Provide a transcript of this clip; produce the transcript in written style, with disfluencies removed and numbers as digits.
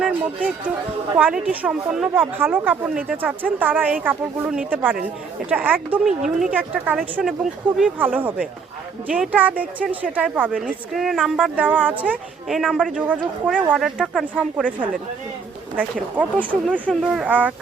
মধ্যে একটু কোয়ালিটি সম্পন্ন বা ভালো কাপড় নিতে চাচ্ছেন, তারা এই কাপড়গুলো নিতে পারেন। এটা একদমই ইউনিক একটা কালেকশন এবং খুবই ভালো হবে। যেটা দেখছেন সেটাই পাবেন। স্ক্রিনে নাম্বার দেওয়া আছে, এই নাম্বারে যোগাযোগ করে অর্ডারটা কনফার্ম করে ফেলেন। দেখেন কত সুন্দর সুন্দর।